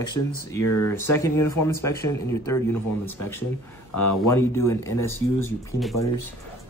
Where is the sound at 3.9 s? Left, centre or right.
Left.